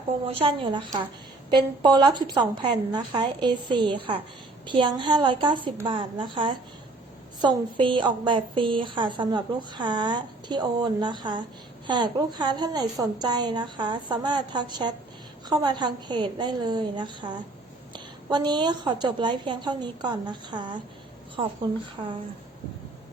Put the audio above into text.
โปรโมชั่นอยู่นะคะ เป็นโปรรับ 12 แผ่นนะคะ A4 ค่ะ เพียง 590 บาทนะคะ ส่งฟรีออกแบบฟรีค่ะสำหรับลูกค้าที่โอนนะคะ หากลูกค้าท่านไหนสนใจนะคะ สามารถทักแชทเข้ามาทางเพจได้เลยนะคะ วันนี้ขอจบไลฟ์เพียงเท่านี้ก่อนนะคะ ขอบคุณค่ะ